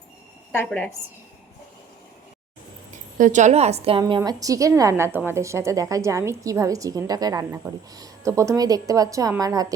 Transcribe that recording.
তারপরে আসছি। তো চলো আজকে আমি আমার চিকেন রান্না তোমাদের সাথে দেখাই যে আমি কীভাবে চিকেনটাকে রান্না করি। তো প্রথমেই দেখতে পাচ্ছ আমার হাতে।